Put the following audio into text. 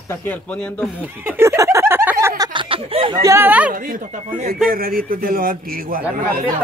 Está aquí él poniendo música. ¿Ya ves? Radito está poniendo. Es que radito es de los antiguos.